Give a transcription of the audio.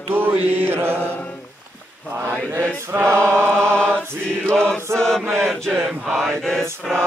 Mântuiră. Haideți, fraților, să mergem, haideți, fraților.